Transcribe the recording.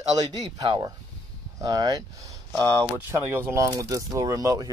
LED power. All right, which kind of goes along with this little remote here.